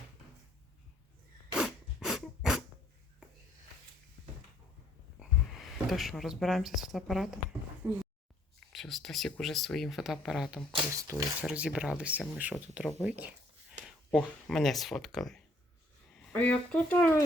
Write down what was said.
То що, розбираємося з фотоапаратом? Що, Стасік уже своїм фотоапаратом користується. Розібралися ми, що тут робити. О, мене сфоткали. А як тут?